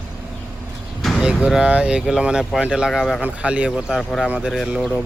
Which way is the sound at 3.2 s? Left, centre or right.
Centre.